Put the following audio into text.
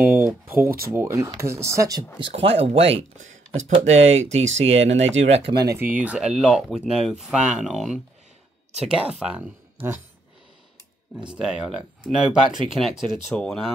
More portable, and because it's quite a weight. Let's put the DC in, and they do recommend if you use it a lot with no fan on to get a fan. There you are, look. No battery connected at all now.